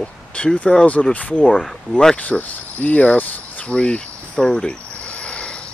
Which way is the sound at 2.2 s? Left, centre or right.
Left.